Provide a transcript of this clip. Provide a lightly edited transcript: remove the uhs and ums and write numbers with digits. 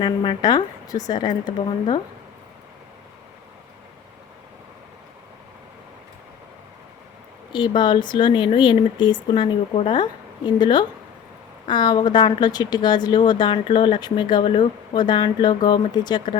అనమాట. చూసారా ఎంత బాగుందో. ఈ బౌల్స్లో నేను 8 తీసుకున్నాను. ఇవి కూడా ఇందులో ఒక దాంట్లో చిట్టి గాజులు, ఓ దాంట్లో లక్ష్మీ గవ్వలు, ఓ దాంట్లో గోమతి చక్ర.